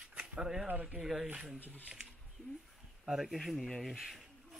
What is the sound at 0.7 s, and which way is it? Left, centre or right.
Speech, right.